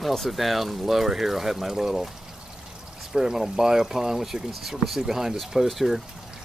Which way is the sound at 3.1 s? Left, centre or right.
Centre.